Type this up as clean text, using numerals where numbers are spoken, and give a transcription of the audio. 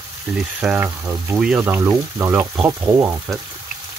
Les faire bouillir dans l'eau, dans leur propre eau en fait.